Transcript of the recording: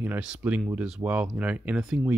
Splitting wood as well. Anything where